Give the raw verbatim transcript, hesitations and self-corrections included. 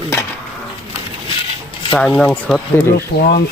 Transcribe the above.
চার নং ছত্রিশ।